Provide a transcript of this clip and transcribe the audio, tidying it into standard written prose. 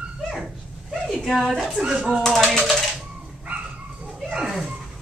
Here. There you go. That's a good boy. Here.